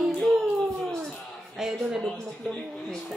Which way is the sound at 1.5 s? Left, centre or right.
Centre.